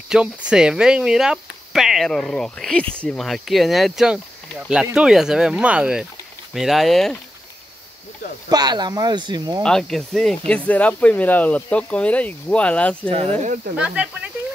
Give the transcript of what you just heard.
Chon, se ven, mira, pero rojísimas aquí, venía Chon. La tuya se ve más, ve. Mira. Pa' la madre, Simón. Ah, que sí. ¿Qué será? Pues mira, lo toco, mira, igual hace, mira.